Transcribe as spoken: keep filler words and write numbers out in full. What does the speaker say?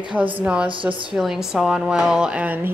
Because Noah's just feeling so unwell and